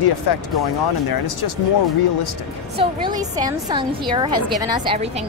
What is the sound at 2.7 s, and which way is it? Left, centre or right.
A woman's voice, centre.